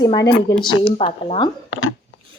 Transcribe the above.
நிகழ்ச்சியையும் பார்க்கலாம்.